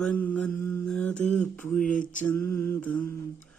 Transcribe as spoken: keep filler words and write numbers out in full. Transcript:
ഉറങ്ങുന്നത് പുഴച്ചന്തം.